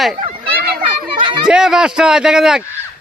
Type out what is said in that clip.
যে ফার্স্ট হয় দেখা যাক।